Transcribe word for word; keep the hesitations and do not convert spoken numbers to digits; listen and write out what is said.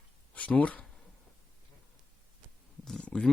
Шнур.